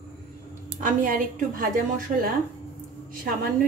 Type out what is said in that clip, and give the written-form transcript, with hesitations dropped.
আমি আর একটু ভাজা মশলা সামান্য।